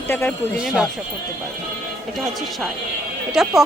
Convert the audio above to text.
টাকার পুঁজি নিয়ে ব্যবসা করতে পারবেন। এটা হচ্ছে শার্ট, এটা।